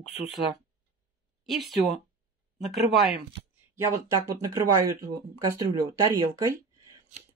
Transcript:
Уксуса. И все. Накрываем. Я вот так вот накрываю эту кастрюлю тарелкой.